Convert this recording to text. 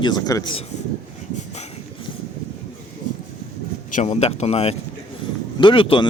Закритися. Чому дехто навіть до лютого не.